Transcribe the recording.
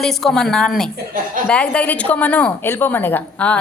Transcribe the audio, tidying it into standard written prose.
తీసుకోమని నాన్ని బ్యాగ్ తగిలించుకోమను, వెళ్ళిపోమనిగా.